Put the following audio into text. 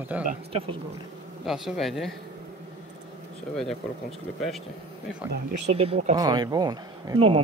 Da, astea au fost gole. Da, se vede. Se vede acolo cum sclipește. E fain. Da, deci s-a deblocat. Ah, e bun. E Nu bun.